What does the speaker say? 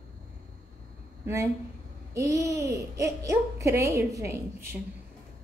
Né? E eu creio, gente.